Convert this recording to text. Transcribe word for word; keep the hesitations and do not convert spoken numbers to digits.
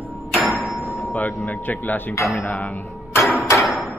Pag nag-check lashing kami ng